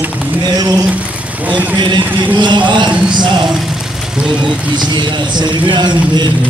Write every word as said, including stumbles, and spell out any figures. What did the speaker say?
Primero, porque el espíritu avanza, como quisiera ser grande.